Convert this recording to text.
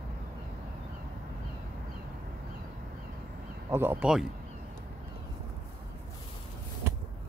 I got a bite.